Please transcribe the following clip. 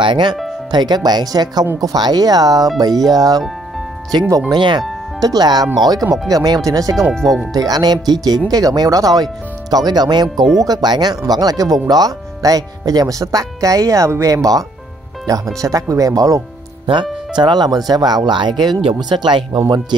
Bạn á thì các bạn sẽ không có phải bị chuyển vùng nữa nha. Tức là mỗi một cái Gmail thì nó sẽ có một vùng, thì anh em chỉ chuyển cái Gmail đó thôi. Còn cái Gmail cũ của các bạn á vẫn là cái vùng đó. Đây, bây giờ mình sẽ tắt cái VPN bỏ. Rồi mình sẽ tắt VPN bỏ luôn. Đó, sau đó là mình sẽ vào lại cái ứng dụng CH Play và mình chuyển.